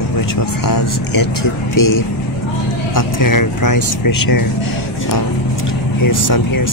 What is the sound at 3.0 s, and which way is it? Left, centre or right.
Speech, left.